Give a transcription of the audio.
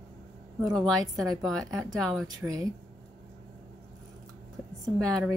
Little lights that I bought at Dollar Tree. Put some batteries.